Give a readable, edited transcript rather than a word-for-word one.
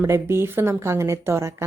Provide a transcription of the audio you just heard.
നമ്മുടെ ബീഫ് നമുക്കങ്ങനെ തുറക്കാം.